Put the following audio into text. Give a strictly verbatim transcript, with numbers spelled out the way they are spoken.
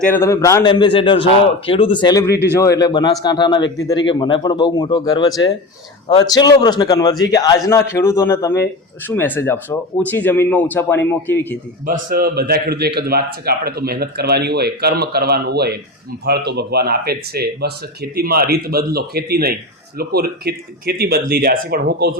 અત્યારે તમે brand ambassador છો, ખેડૂત સેલિબ્રિટી છો, એટલે બનાસકાંઠાના વ્યક્તિ તરીકે મને પણ બહુ મોટો ગર્વ છે. અ, છેલ્લો પ્રશ્ન કન્વરજી, કે આજના ખેડૂતોને તમે શું મેસેજ આપશો? ઓછી જમીનમાં, ઓછા પાણીમાં કેવી ખેતી? બસ, બધા ખેડૂતો એક જ વાત છે કે આપણે તો મહેનત કરવાની હોય, કર્મ કરવાનું હોય, ફળ તો ભગવાન આપે જ છે. બસ ખેતીમાં રીત બદલો, ખેતી નહીં. લોકો ખેત- ખેતી બદલી રહ્યા છે, પણ હું કહું છું.